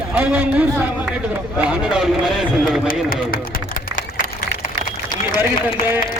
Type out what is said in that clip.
அவங்க அவங்க ஊர் சார்ந்து கேட்டுக்கிறோம். அண்ணன் அவர்கள் மரியாதை செல்வர் மகேந்திரன் அவர்கள். இங்கே வருகை தந்த.